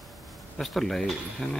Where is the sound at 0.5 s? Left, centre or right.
Centre.